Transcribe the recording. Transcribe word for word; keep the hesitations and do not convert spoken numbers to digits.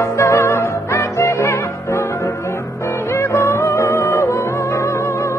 맞이해.